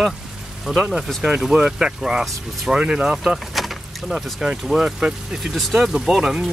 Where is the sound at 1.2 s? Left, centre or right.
Centre.